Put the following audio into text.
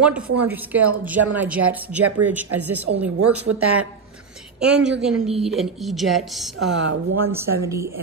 1 to 400 scale Gemini Jets jet bridge, as this only works with that. And you're gonna need an EJets 170